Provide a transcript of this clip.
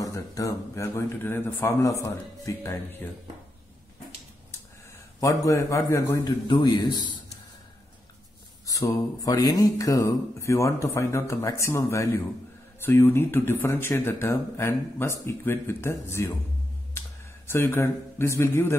The term, we are going to derive the formula for peak time here. What we are going to do is, so for any curve, if you want to find out the maximum value, so you need to differentiate the term and must equate with the 0. So you can, this will give the